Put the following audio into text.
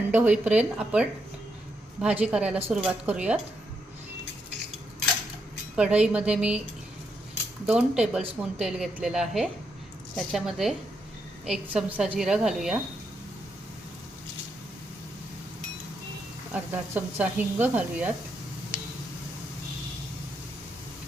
थंड होईपर्यंत आपण भाजी करायला सुरुवात करूयात. कढईमध्ये मी 2 टेबलस्पून तेल घेतलेलं आहे. त्याच्यामध्ये 1 चमचा जिरं घालूया, अर्धा चमचा हिंग घालूयात.